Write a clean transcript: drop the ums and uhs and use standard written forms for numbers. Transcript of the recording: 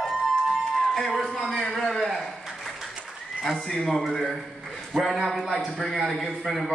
Hey, where's my man Rev at? I see him over there. Right now, we'd like to bring out a good friend of